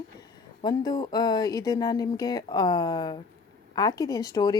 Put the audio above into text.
ಒಂದು ಇದು ನಾನು ನಿಮಗೆ ಹಾಕಿದ್ದೀನಿ ಸ್ಟೋರಿ.